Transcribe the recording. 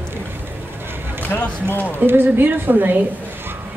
Tell us more. It was a beautiful night.